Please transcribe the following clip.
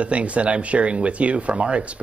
The things that I'm sharing with you from our experience.